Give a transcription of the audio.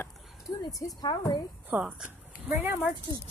Dude, it's his Powerade. Fuck. Right now, Mark's just.